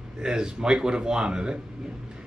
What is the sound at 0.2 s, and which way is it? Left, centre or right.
Speech, centre.